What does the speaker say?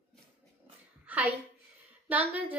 Hi, நாங்கள்.